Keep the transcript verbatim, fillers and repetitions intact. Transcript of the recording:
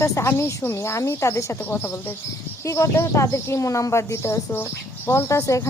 আমি সুমি, আমি তাদের সাথে কথা বলতে কি করতেছো, তাদেরকে ইমো নাম্বার দিতেছো, বলতেছো। এখানে।